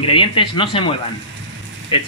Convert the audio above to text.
Ingredientes no se muevan.